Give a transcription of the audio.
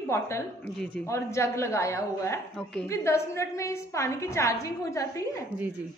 Bottle जी जी। और जग लगाया हुआ है। ओके। क्योंकि 10 मिनट में इस पानी की चार्जिंग हो जाती है। जी जी।